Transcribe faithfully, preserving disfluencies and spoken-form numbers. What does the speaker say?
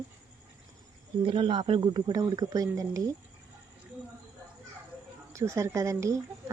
ఇందులో లోపల గుడ్డు కూడా ఉడికిపోయిందండి. చూసారు కదండి.